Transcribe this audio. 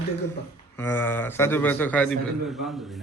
হ্যাঁ, সাইদুল ভাই তো খাই দিবে।